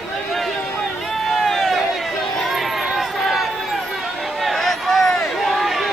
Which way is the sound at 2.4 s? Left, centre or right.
Centre.